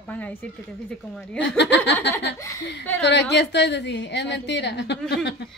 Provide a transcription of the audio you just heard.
Van a decir que te fuiste con marido. Pero aquí estoy, decir, es mentira.